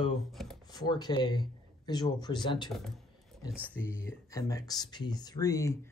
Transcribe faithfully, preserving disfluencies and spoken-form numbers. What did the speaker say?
four K visual presenter. It's the M X P three.